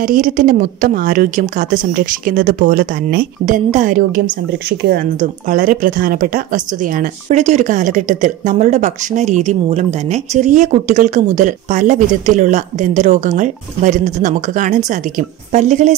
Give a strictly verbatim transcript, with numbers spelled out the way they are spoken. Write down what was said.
ശരീരത്തിന്റെ മൊത്തം ആരോഗ്യം കാത്തു സംരക്ഷിക്കുന്നത് പോലെ തന്നെ ദന്താരോഗ്യം സംരക്ഷിക്കുക എന്നതും വളരെ പ്രധാനപ്പെട്ട വസ്തുതയാണ്. ഇപ്പോഴത്തെ ഒരു കാലഘട്ടത്തിൽ നമ്മളുടെ ഭക്ഷണ രീതി മൂലം തന്നെ ചെറിയ കുട്ടികൾക്ക് മുതൽ പല വിധത്തിലുള്ള ദന്തരോഗങ്ങൾ വരുന്നത് നമുക്ക് കാണാൻ സാധിക്കും. പല്ലുകളെ